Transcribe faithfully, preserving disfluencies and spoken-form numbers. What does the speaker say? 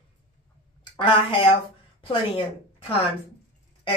I have plenty of times.